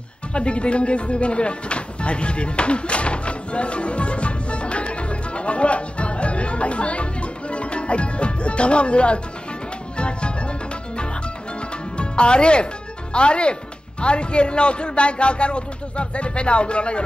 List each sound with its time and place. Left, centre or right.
0.3 s a sound: left
9.9 s music: left
12.0 s speech: left